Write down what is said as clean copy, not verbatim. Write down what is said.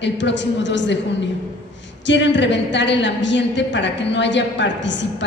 El próximo 2 de junio. Quieren reventar el ambiente para que no haya participación.